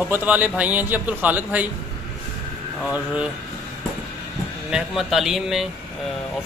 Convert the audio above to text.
मोहब्बत वाले भाई हैं जी अब्दुल खालिक भाई, और महकमा तालीम में।